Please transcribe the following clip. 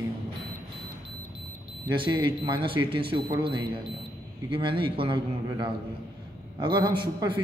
होगा। जैसे -18 से ऊपर वो नहीं जाएगा क्योंकि मैंने इकोनॉमिक मोड में डाल दिया। अगर हम सुपर।